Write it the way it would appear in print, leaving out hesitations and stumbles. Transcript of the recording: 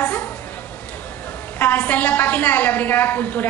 Está en la página de la Brigada Cultural.